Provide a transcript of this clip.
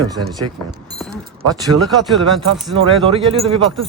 Seni çekmiyorum. Bak çığlık atıyordu. Ben tam sizin oraya doğru geliyordum. Bir baktım.